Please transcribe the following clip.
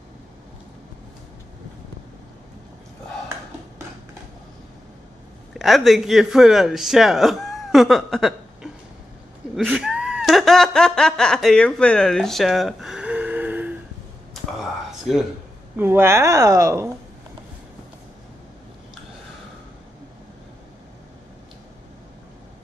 I think you're put on a show. You're put on a show. Ah, it's good. Wow.